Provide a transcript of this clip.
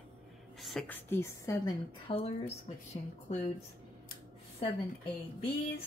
67 colors, which includes 7 ABs.